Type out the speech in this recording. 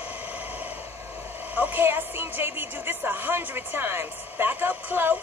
Okay, I seen JB do this 100 times. Back up close.